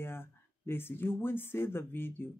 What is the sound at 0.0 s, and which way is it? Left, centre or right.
Speech, left.